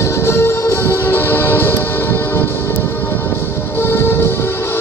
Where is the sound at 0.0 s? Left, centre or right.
Left.